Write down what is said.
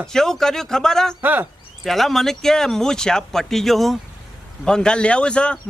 કેવું કર્યું ખબર હે? હા. પેલા મને કે હું શાપ પટી ગયો, હું ભંગાર લેવું છે.